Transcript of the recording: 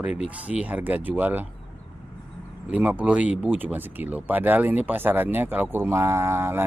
Prediksi harga jual 50.000 cuma sekilo. Padahal ini pasarannya kalau kurma.